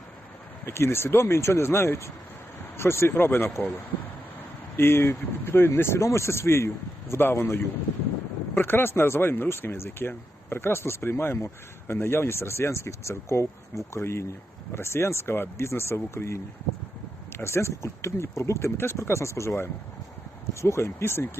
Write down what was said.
Які несвідомі, нічого не знають, що це робить навколо. І під тою несвідомістю своєю вдаваною прекрасно розмовляємо на русском языке, прекрасно сприймаємо наявність росіянських церков в Україні, росіянського бізнесу в Україні. Росіянські культурні продукти ми теж прекрасно споживаємо. Слухаємо пісеньки.